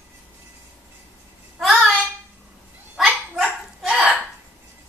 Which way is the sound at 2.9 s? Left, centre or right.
Centre.